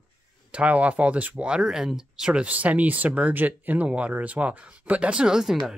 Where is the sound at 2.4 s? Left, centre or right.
Right.